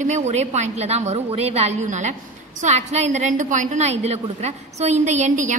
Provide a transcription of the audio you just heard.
ஒரே பாயிண்ட்ல தான் வரும், ஒரே வேல்யூனால. ஸோ ஆக்சுவலாக இந்த ரெண்டு பாயிண்ட்டும் நான் இதில் கொடுக்குறேன். ஸோ இந்த எண்டு.